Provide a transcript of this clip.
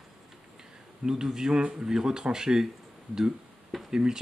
Nous devions lui retrancher 2 et multiplier.